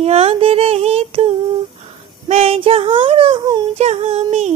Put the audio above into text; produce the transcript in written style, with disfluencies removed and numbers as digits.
याद रहे तू, मैं जहाँ रहूँ जहाँ।